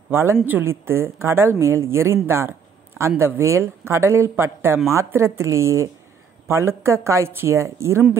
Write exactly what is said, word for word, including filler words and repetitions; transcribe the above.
வலஞ்சுழித்து கடல் மேல் எறிந்தார். அந்த வேல் கடலில் பட்ட மாத்திரத்திலேயே பழுக்க காய்ச்சிய இரும்பு.